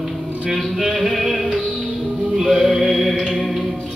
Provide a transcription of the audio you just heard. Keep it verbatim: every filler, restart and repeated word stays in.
Is this too late?